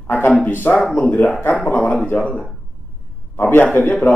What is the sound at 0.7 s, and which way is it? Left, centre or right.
Speech, left.